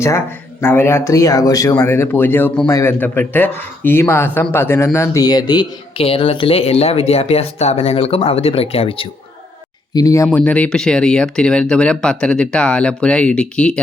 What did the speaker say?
നവരാത്രി ആഘോഷവും, അതായത് പൂജവെപ്പുമായി ബന്ധപ്പെട്ട് ഈ മാസം 11-ാം തീയതി കേരളത്തിലെ എല്ലാ വിദ്യാഭ്യാസ സ്ഥാപനങ്ങൾക്കും അവധി പ്രഖ്യാപിച്ചു. ഇനി ഞാൻ മുന്നറിയിപ്പ് ഷെയർ ചെയ്യാം. തിരുവനന്തപുരം, പത്തനംതിട്ട, ആലപ്പുഴ, ഇടുക്കി,